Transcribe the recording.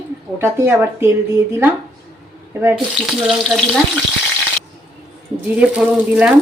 ওটাতেই আবার তেল দিয়ে দিলাম। এবার একটু শুকনো লঙ্কা দিলাম, জিরে ফোড়ন দিলাম।